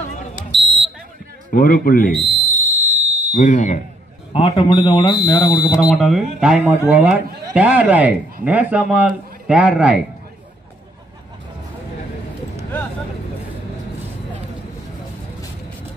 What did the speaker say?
ஒரு புள்ளி விருதுநகர். ஆட்டம் முடிந்தவுடன் நேரம் கொடுக்கப்பட மாட்டாது. Time out over. Third raid Nesamal third raid.